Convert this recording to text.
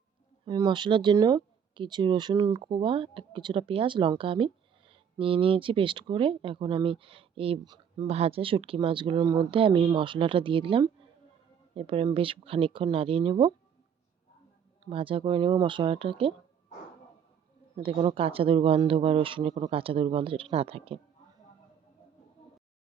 আমি মশলার জন্য কিছু রসুন কোয়া, কিছুটা পেঁয়াজ, লঙ্কা আমি নিয়ে নিয়েছি পেস্ট করে। এখন আমি এই ভাজা শুটকি মাছগুলোর মধ্যে আমি মশলাটা দিয়ে দিলাম। এরপরে আমি বেশ খানিকক্ষণ নাড়িয়ে নেব, ভাজা করে নেব মশলাটাকে, যাতে কোনো কাঁচা দুর্গন্ধ বা রসুনের কোনো কাঁচা দুর্গন্ধ যেটা না থাকে।